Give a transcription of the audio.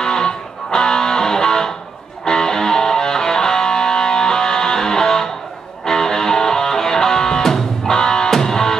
(no speech)